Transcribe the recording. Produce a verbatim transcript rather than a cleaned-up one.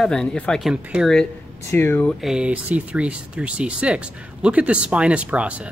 If I compare it to a C three through C six, look at the spinous process.